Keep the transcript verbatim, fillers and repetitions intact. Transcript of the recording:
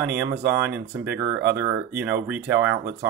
On Amazon and some bigger other, you know, retail outlets.